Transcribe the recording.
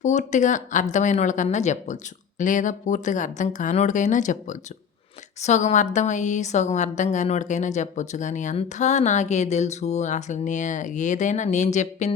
పూర్తిగా అర్థమైన వాళ్ళకన్నా చెప్పొచ్చు, లేదా పూర్తిగా అర్థం కానోడికైనా చెప్పొచ్చు. సగం అర్థమయ్యి సగం అర్థం కానివాడికైనా చెప్పొచ్చు. కానీ అంతా నాకే తెలుసు, అసలు ఏదైనా నేను చెప్పింది.